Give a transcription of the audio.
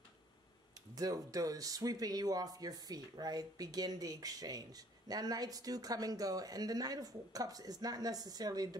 The sweeping you off your feet, right? Begin the exchange. Now, knights do come and go, and the Knight of Cups is not necessarily the